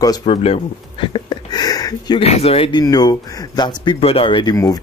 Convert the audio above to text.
Cause problem. You guys already know that Big Brother already moved.